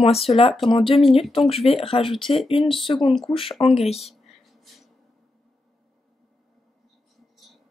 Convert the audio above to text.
Moi cela pendant 2 minutes, donc je vais rajouter une seconde couche en gris.